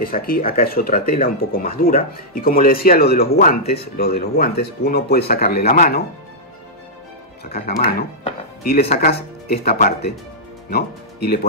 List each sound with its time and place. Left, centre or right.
0.0 s speech: left
7.5 s speech: left